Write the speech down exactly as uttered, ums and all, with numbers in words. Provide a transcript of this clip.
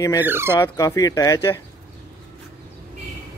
ये मेरे साथ काफ़ी अटैच है।